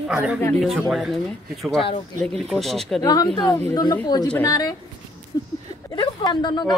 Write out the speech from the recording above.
Videos बनाने में, लेकिन कोशिश कर रही हूँ कि हाँ धीरे धीरे हो जाए। दोनों पोज बना रहे। ये देखो हम दोनों का।